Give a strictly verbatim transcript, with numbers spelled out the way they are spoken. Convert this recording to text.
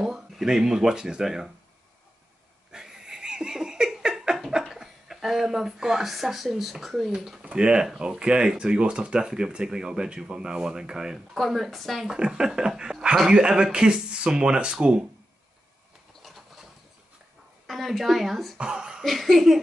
You know your mum's watching this, don't you? Um, I've got Assassin's Creed. Yeah, okay. So your stuff's definitely going to be taking your bedroom from now on then, Kyan. Got nothing to say. Have you ever kissed someone at school? I know Jai has.